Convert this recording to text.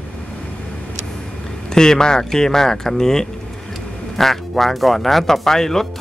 เท่มากเท่มากคันนี้ อ่ะวางก่อนนะต่อไปรถ